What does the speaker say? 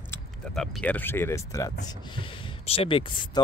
Data pierwszej rejestracji. Przebieg